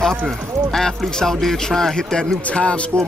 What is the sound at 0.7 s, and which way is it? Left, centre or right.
A man's voice, centre.